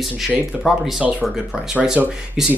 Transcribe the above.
Decent shape, the property sells for a good price, right? So you see